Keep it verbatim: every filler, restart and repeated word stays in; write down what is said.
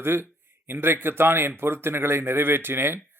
இன்றைக்குத்தான் என் பொருத்தனைகளை நிறைவேற்றினேன்.